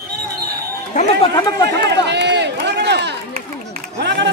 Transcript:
ಕಂಬಪ್ಪ ಕಂಬಪ್ಪ ಕಂಬಪ್ಪ.